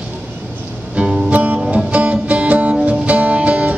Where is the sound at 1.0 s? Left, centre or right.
Right.